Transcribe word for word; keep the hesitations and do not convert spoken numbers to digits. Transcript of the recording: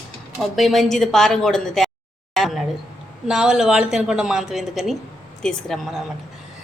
మా అబ్బాయి మంచిది పారం కూడా ఉంది తే అన్నాడు. నా వల్ల వాళ్ళు తినకుండా మాంతం ఎందుకని తీసుకురమ్మని అనమాట.